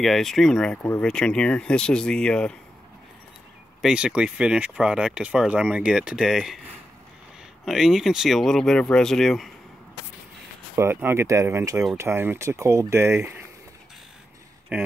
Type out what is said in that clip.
Hey guys, Streaming Rack War Veteran here. This is the basically finished product as far as I'm going to get today. And you can see a little bit of residue, but I'll get that eventually over time. It's a cold day.